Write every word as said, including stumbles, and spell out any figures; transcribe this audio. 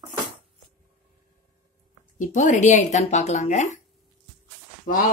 இப்போ ரெடி ஆயிடுதான்னு பார்க்கலாங்க. வா.